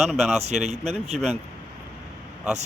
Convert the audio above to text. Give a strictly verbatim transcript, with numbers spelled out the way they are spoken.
Ben askere gitmedim ki ben.